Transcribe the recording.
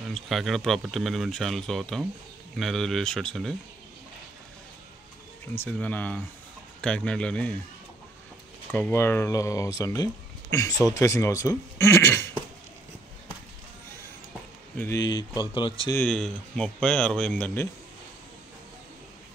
Friends, Kakinada property management channel స్వాగతం. నేను real estates అండి. ఫ్రెండ్స్, ఇది మన కాకినాడలోని కొవ్వాడలో హౌస్ అండి, south facing house. ఇది కొలతలు వచ్చి 30 68 అండి.